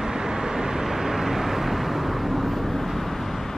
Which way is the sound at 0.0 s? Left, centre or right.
Centre.